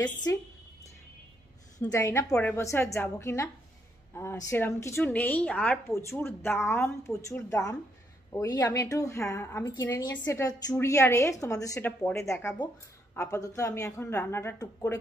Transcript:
এসছি, জানি না পরের বছর আর যাবো কি না, সেরম কিছু নেই। আর প্রচুর দাম, প্রচুর দাম। ওই আমি একটু, হ্যাঁ আমি কিনে নিয়ে এসেছি এটা চুড়ি আর তোমাদের সেটা পরে দেখাবো। আপাতত আমি এখন রান্নাটা টুক করে।